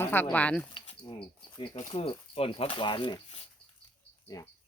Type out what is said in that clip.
ผักหวาน นี่ก็คือต้นผักหวานเนี่ย